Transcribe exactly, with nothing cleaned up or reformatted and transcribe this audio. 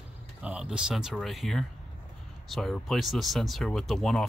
Uh, this sensor right here. So I replaced this sensor with the one off.